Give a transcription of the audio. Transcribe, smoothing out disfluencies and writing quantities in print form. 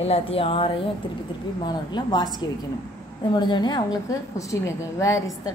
எல்லாத்தையும் ஆறையும் திருப்பி திருப்பி மாணவர்களை வாசிக்க வைக்கணும். இது முடிஞ்சோடனே அவங்களுக்கு கொஸ்டின் கேட்க, where is the